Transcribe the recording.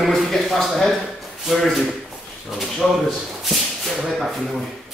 Once he gets past the head, where is he? Shoulders. Get the head back in the way.